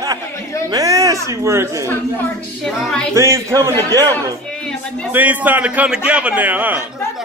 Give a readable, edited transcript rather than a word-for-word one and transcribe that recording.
Man, she working. Things coming together. Things starting to come together now, huh?